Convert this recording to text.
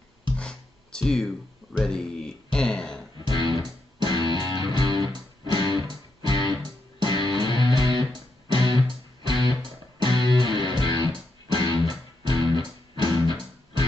2, ready, and.